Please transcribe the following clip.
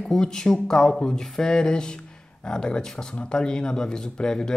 Execute o cálculo de férias, da gratificação natalina, do aviso prévio do